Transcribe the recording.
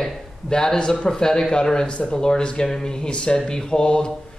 That is a prophetic utterance that the Lord has given me. He said, behold,